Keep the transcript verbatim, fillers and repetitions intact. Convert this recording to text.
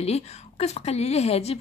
عليه، وكتبقى ليا هادي.